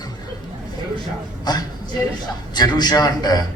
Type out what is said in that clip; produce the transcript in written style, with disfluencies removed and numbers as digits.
Jerusha and.